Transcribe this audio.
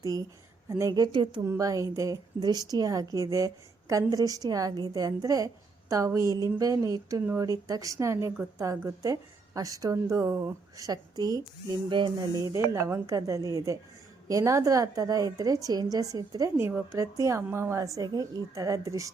Negative ತುಂಬ ಇದೆ, ದೃಷ್ಟಿ ಆಗಿದೆ, ಕಣ್ದೃಷ್ಟಿ ಆಗಿದೆ ಅಂದರೆ ತಾವು ಈ ಲಿಂಬೆಯನ್ನು ಇಟ್ಟು ನೋಡಿದ ತಕ್ಷಣವೇ ಗೊತ್ತಾಗುತ್ತೆ. ಅಷ್ಟೊಂದು ಶಕ್ತಿ ಲಿಂಬೆಹಣ್ಣಲ್ಲಿ ಇದೆ, ಲವಂಗದಲ್ಲಿ ಇದೆ. ಏನಾದರೂ ಆ ಥರ ಇದ್ದರೆ, ಚೇಂಜಸ್ ಇದ್ದರೆ ನೀವು ಪ್ರತಿ ಅಮಾವಾಸ್ಯೆಗೆ ಈ ಥರ ದೃಷ್ಟಿ.